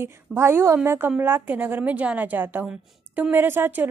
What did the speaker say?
भाइयों, अब मैं कमलाक्ष के नगर में जाना चाहता हूँ, तुम मेरे साथ चलो।